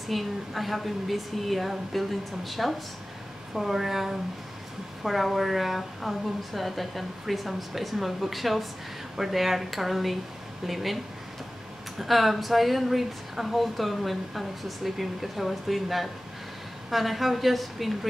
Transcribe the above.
I have been busy building some shelves for our albums so that I can free some space in my bookshelves where they are currently living. So I didn't read a whole ton when Alex was sleeping because I was doing that, and I have just been